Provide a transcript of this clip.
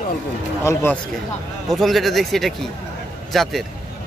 অল্প আজকে। প্রথম যেটা দেখছি এটা কি জাতের?